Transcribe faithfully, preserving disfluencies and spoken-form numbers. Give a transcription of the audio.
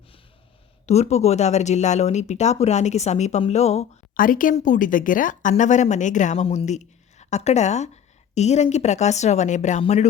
తూర్పుగోదావరి జిల్లాలోని పిఠాపురానికి సమీపంలో అరికెంపూడి దగ్గర అన్నవరం అనే గ్రామం ఉంది. అక్కడ ఈరంకి ప్రకాశ్రావు అనే బ్రాహ్మణుడు.